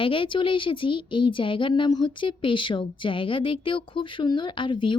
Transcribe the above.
জায়গায় চলে এসেছি। এই জায়গার নাম হচ্ছে পেশক। জায়গা দেখতেও খুব সুন্দর আর ভিউ।